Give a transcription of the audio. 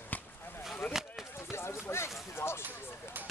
I would like to watch a video of it.